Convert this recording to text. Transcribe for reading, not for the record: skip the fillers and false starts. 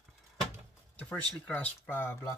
To firstly crush black.